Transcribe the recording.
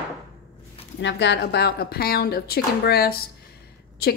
And I've got about a pound of chicken breast. Chicken.